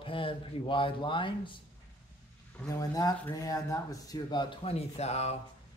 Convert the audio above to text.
Pen, pretty wide lines. And then when that ran, that was to about 20 thou.